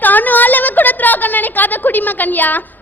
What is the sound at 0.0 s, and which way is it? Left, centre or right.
A woman's voice, left.